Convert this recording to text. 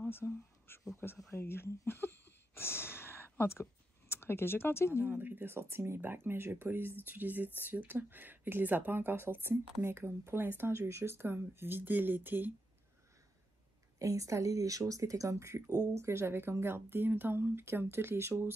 Ça. Je sais pas pourquoi ça ferait gris. En tout cas, ok, je continue. André a sorti mes bacs, mais je vais pas les utiliser tout de suite, là. Fait que je les ai pas encore sortis. Mais comme pour l'instant, je vais juste comme vider l'été. Installer les choses qui étaient comme plus haut, que j'avais comme gardé, mettons. Puis comme toutes les choses.